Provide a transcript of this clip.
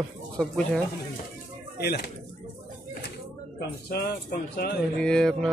सब कुछ है। और ये अपना।